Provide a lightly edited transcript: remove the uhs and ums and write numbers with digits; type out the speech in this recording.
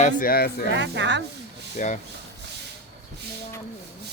เสีย เสีย เสีย